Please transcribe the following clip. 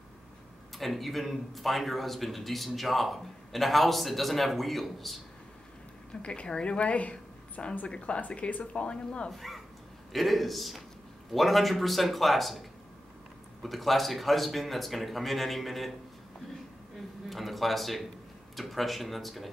And even find your husband a decent job and a house that doesn't have wheels. Don't get carried away. Sounds like a classic case of falling in love. It is. 100% classic. With the classic husband that's going to come in any minute, and the classic depression that's going to